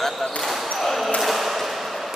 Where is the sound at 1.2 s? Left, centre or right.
Centre.